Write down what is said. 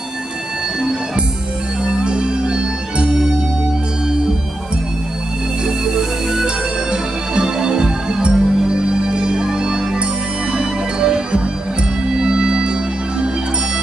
(no speech)